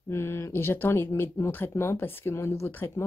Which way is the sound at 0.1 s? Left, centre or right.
Left.